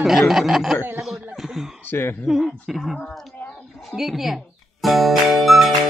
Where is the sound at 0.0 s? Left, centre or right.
Centre.